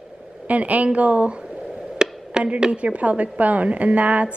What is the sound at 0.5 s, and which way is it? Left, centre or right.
Speech, right.